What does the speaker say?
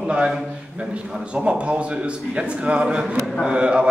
Online, wenn nicht gerade Sommerpause ist, wie jetzt gerade. Aber